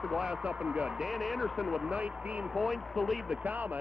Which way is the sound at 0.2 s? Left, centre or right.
Right.